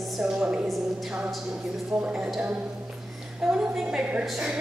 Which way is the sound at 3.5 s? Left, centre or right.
Centre.